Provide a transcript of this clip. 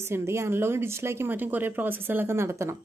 ചെയ്യുന്നത്. ഈ അനലോഗ് ഡിജിറ്റലാക്കി മാറ്റാൻ കുറേ പ്രോസസ്സുകളൊക്കെ നടത്തണം.